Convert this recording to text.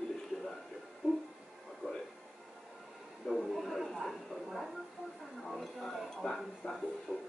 You literally do that and go, boop, I've got it. No one even knows it's got the phone. And that's what photography.